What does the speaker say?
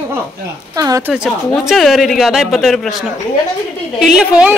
ആ, അകത്ത് വെച്ച പൂച്ച കയറിയിരിക്കും, അതാ ഇപ്പത്തെ ഒരു പ്രശ്നം. ഇല്ല, ഫോൺ.